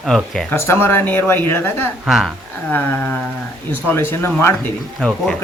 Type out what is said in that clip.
Customer ನೇರವಾಗಿ ಹೇಳಿದಾಗ installation ಮಾಡ್ತೀವಿ.